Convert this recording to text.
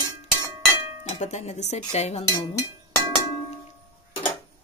അപ്പം തന്നെ ഇത് സെറ്റായി വന്നോളൂ.